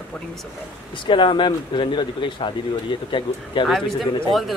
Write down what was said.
Supporting me so well. इसके अलावा ma'am, Ranveer और दीपिका की शादी भी हो रही है, तो क्या क्या विशेष देना चाहिए?